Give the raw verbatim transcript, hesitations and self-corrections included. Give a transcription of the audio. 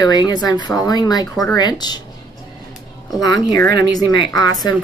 Doing is I'm following my quarter inch along here, and I'm using my awesome